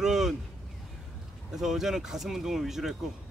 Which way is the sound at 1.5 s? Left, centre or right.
Centre.